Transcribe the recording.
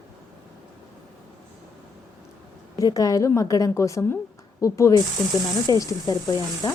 బీరకాయలు మగ్గడం కోసము ఉప్పు వేసుకుంటున్నాను టేస్ట్కి సరిపోయేంత.